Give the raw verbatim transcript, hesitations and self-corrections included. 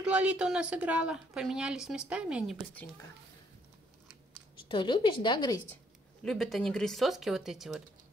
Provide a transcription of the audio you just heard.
Лолита у нас играла. Поменялись местами они быстренько. Что, любишь, да, грызть? Любят они грызть соски вот эти вот.